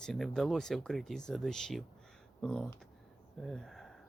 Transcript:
Не вдалося вкрити із-за дощів. От.